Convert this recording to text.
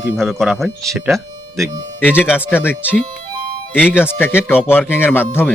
কিভাবে করা হয় সেটা দেখব। এই যে গাছটা দেখছি, এই গাছটাকে টপ ওয়ার্কিং এর মাধ্যমে।